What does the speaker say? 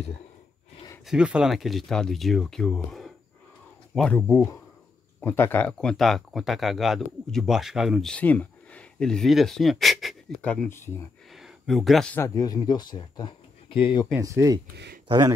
Você viu falar naquele ditado de que o urubu, quando tá cagado, o de baixo caga no de cima? Ele vira assim, ó, e caga no de cima. Meu, graças a Deus me deu certo, tá? Porque eu pensei, tá vendo?